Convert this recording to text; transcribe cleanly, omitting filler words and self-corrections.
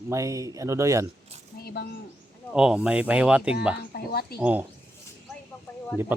May ano daw yan? May ibang Oh, may pahiwatig ba? Ibang pahiwatig. Oh. Hindi pa.